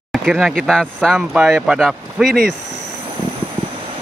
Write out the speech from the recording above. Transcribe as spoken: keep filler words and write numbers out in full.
Akhirnya kita sampai pada finish.